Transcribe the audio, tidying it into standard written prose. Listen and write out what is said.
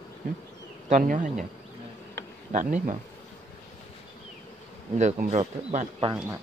តន់ញាស់ហ្នឹងដាក់នេះមកលើគម្របទៅបាត់ប៉ាងបាត់។